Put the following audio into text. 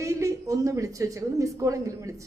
Daily ഒന്ന് വിളിച്ചു വെച്ചേക്കും, ഒന്ന് മിസ് കോളെങ്കിലും വിളിച്ച്.